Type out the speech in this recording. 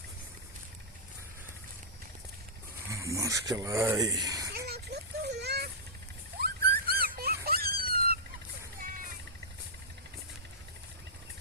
মাসকালাই।